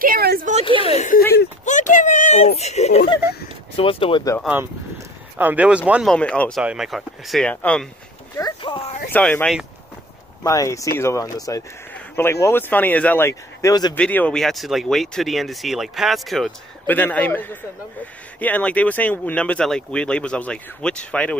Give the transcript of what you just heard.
Cameras, full cameras, wait, full cameras. Oh. So what's the word though? There was one moment. Oh, sorry, my car. So yeah. Your car. Sorry, my seat is over on this side. But like, what was funny is that like there was a video where we had to like wait to the end to see like passcodes. But then I'm yeah, and like they were saying numbers that like weird labels. I was like, which fighter?